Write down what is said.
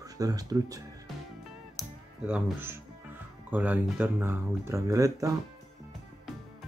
De las truchas. Le damos con la linterna ultravioleta.